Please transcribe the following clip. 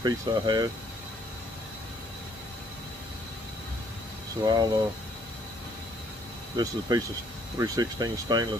Piece I had. So I'll this is a piece of 316 stainless.